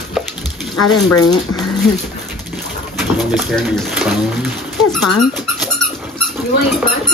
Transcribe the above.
I didn't bring it. You want to be staring at your phone? It's fine. You want to eat?